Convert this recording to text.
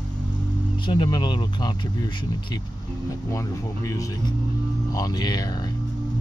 Send them in a little contribution to keep that wonderful music on the air.